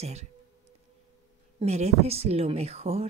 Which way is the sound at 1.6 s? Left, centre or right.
Right.